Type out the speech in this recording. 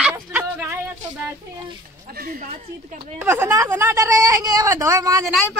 Guest लोग आए हैं तो बैठे हैं, अपनी बातचीत कर रहे हैं। बस ना ना डरे हैंगे, अब धोए मांज नहीं।